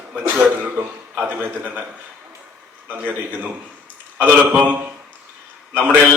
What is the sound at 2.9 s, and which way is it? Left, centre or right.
Speech, right.